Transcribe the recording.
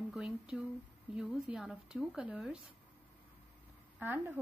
I'm going to use yarn of two colors and a